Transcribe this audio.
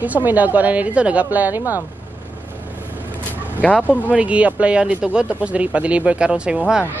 Kinsa may nagkuha na dito, nag-apply ani ma'am. Gahapon pa man gi-applyan dito god, tapos diri pa-deliver karon sa imo ha.